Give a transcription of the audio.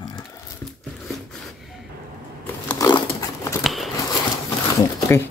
Okay.